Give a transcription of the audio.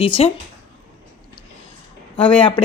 છે. હવે આપણે.